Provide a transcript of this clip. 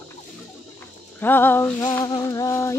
Ra, ra, ra.